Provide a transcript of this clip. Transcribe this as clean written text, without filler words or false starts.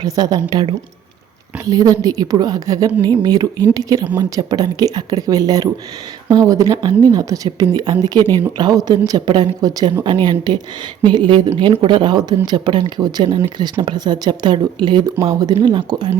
ప్రసాద్ అంటాడు. లేదండి, ఇప్పుడు ఆ గగన్ని మీరు ఇంటికి రమ్మని చెప్పడానికి అక్కడికి వెళ్ళారు. మా వదిన అన్నీ నాతో చెప్పింది, అందుకే నేను రావద్దని చెప్పడానికి వచ్చాను అని అంటే, లేదు నేను కూడా రావద్దని చెప్పడానికి వచ్చానని కృష్ణప్రసాద్ చెప్తాడు. లేదు, మా వదిన నాకు అన్ని